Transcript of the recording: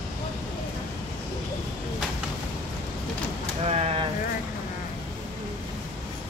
บ๊ายบาย บ๊ายบายค่ะ